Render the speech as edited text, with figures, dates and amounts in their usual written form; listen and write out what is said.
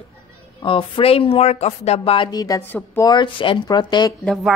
Oh, framework of the body that supports and protect the